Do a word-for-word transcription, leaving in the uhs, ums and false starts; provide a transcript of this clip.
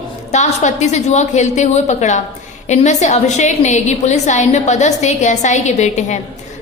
ताश पत्ती से जुआ खेलते हुए पकड़ा। इनमें से अभिषेक नेगी पुलिस लाइन में पदस्थ एक एसआई के बेटे हैं।